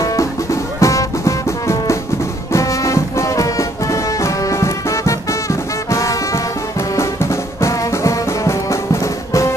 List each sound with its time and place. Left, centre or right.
0.0 s music: left
7.6 s music: left